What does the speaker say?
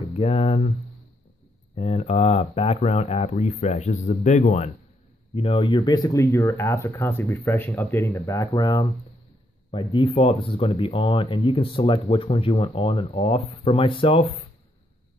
Again, and background app refresh. This is a big one. You know, you're basically, your apps are constantly refreshing, updating the background. By default, this is going to be on, and you can select which ones you want on and off. For myself,